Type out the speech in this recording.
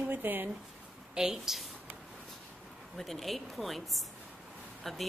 Within 8 points of the